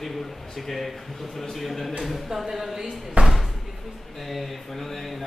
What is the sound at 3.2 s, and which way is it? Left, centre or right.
Speech, right.